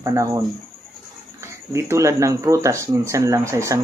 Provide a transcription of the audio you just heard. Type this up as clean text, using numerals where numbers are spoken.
Panahon. Di tulad ng prutas, minsan lang sa isang